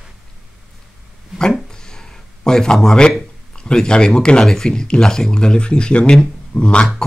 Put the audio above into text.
Bueno, pues vamos a ver. Ya vemos que la segunda definición es más